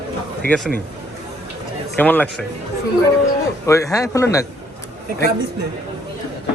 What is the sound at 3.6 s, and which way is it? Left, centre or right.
Speech, centre.